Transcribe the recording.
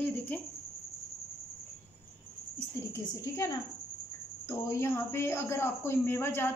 ये देखें इस तरीके से, ठीक है ना। तो यहाँ पे अगर आप कोई मेवा जात।